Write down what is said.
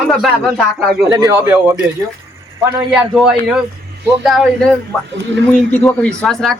બાબા થાક લાગ્યો. એટલે બેહો બેહો બેહજો. પણ યાર જો એને કોક દાડો એને હું એમ કીધું કે વિશ્વાસ રાખ.